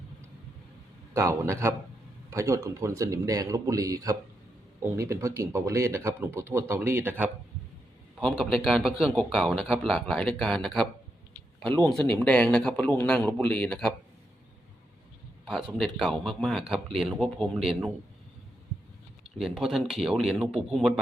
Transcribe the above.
เก่านะครับ พระยอดขุนพลสนิมแดงลพบุรีครับ องค์นี้เป็นพระกิ่งปวเรศนะครับหลวงปู่ทวดเตารีดนะครับ พร้อมกับรายการพระเครื่องเก่าๆนะครับ หลากหลายรายการนะครับ พระล่วงสนิมแดงนะครับ พระล่วงนั่งลพบุรีนะครับ พระสมเด็จเก่ามากๆครับเหรียญหลวงพ่อพรหมเหรียญพ่อท่านเขียวเหรียญหลวงปู่พุ่มวัด